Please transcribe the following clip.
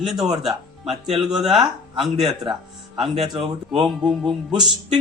ಅಲ್ಲಿಂದ ಹೊಡ್ದ. ಮತ್ತೆ ಎಲ್ಗೋದ? ಅಂಗಡಿ ಹತ್ರ. ಅಂಗಡಿ ಹತ್ರ ಹೋಗ್ಬಿಟ್ಟು ಓಂ boom boom bush.